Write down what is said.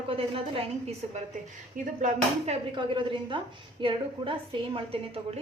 ಮಾಡ್ಕೋತಾ ಇದನ್ನ ಅದು ಲೈನಿಂಗ್ ಪೀಸಿಗೆ ಬರುತ್ತೆ. ಇದು ಮೇನ್ ಫ್ಯಾಬ್ರಿಕ್ ಆಗಿರೋದ್ರಿಂದ ಎರಡೂ ಕೂಡ ಸೇಮ್ ಅಳತೆನೇ ತಗೊಳ್ಳಿ.